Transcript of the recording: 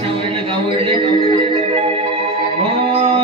गावरले. हो.